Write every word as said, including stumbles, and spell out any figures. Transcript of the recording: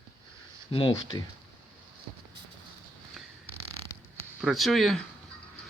Муфти. Працює.